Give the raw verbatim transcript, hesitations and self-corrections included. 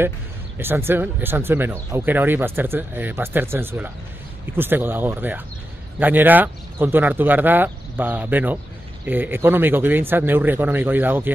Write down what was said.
Esan zuen, esan zuen beno, aukera hori baztertzen, eh, baztertzen zuela. Ikusteko dago ordea. Gainera, kontuan hartu behar da, ba, beno, e, ekonomikoki behintzat, neurri ekonomikoei.